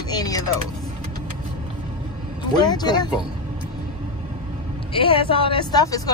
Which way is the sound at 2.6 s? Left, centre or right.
Centre.